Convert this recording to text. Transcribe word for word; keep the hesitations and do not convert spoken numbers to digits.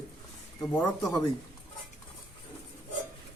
তো বরফ তো হবেই।